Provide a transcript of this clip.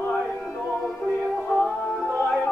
My lonely heart, my